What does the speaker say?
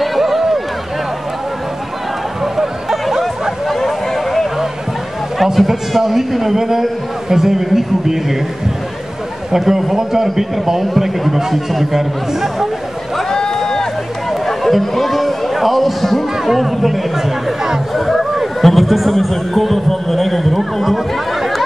Als we dit spel niet kunnen winnen, dan zijn we niet goed bezig. Hè. Dan kunnen we volgend jaar beter ballonprikken doen of zoiets op de kermis. De kodde, alles moet over de lijn zijn. Ondertussen is de kodde van de Engel er ook al door.